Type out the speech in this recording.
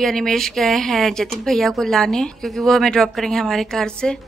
अनिमेश गए हैं जतिन भैया को लाने, क्योंकि वो हमें ड्रॉप करेंगे हमारे कार से।